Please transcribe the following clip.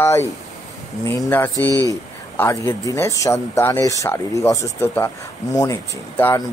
মীন রাশি, আজকের দিনে সন্তানের শারীরিক অসুস্থতা মনে চিন্তা আনবে।